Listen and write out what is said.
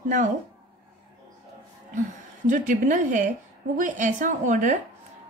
now जो tribunal है वो कोई ऐसा ऑर्डर